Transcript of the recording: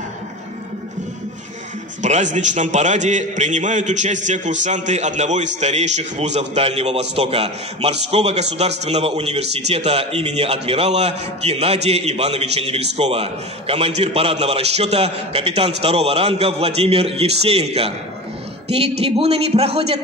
В праздничном параде принимают участие курсанты одного из старейших вузов Дальнего Востока – Морского государственного университета имени адмирала Геннадия Ивановича Невельского. Командир парадного расчета – капитан второго ранга Владимир Евсеенко. Перед трибунами проходят